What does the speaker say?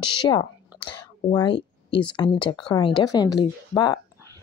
Share. Why is Anita crying? Definitely, but.